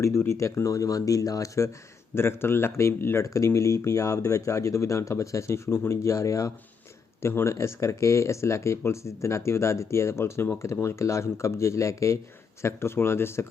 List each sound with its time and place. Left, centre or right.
0.0 s speech: left
2.1 s speech: left
3.2 s speech: left
7.2 s speech: left
10.6 s speech: left
12.6 s speech: left